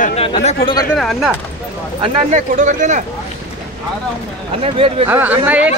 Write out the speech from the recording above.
अन्ना photo करते ना, अन्ना अन्ना अन्ना photo करते ना, अन्ना वेट वेट। अन्ना एक।